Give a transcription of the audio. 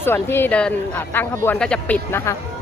ส่วนที่เดินตั้งขบวนก็จะปิดนะคะ